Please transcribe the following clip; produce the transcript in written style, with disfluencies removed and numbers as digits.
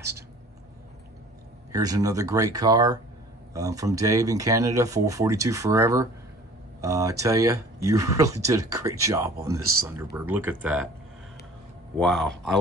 Here's another great car from Dave in Canada, 442 Forever. I tell you, you really did a great job on this Thunderbird. Look at that. Wow. I